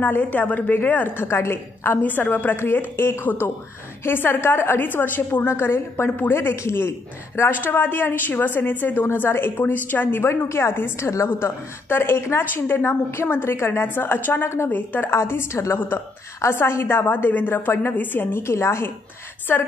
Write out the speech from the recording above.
म्हणाले, त्यावर वेगळे अर्थ काढले. आम्ही सर्व प्रक्रियेत एक होतो. हे सरकार 2.5 वर्षे पूर्ण करेल, पण पुढे देखील येईल. राष्ट्रवादी आणि शिवसेनेचे 2019च्या निवडणुकीआधीच ठरलं होतं, तर एकनाथ शिंदेंना मुख्यमंत्री करण्याचं अचानक नव्हे तर आधीच ठरलं होतं, असाही दावा देवेंद्र फडणवीस यांनी केला आहे.